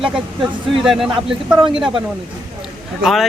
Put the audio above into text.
काय तशी सुविधा नाही आणि आपल्याला ती परवानगी नाही बनवण्याची. आळा.